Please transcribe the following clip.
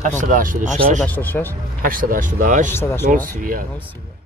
886 886 888 031.